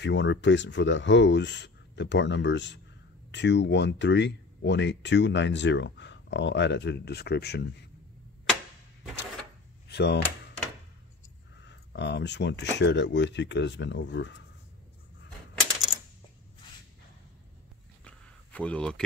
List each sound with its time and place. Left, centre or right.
0.0 s speech: left
9.8 s speech: left
11.6 s speech: left
18.0 s a sound: centre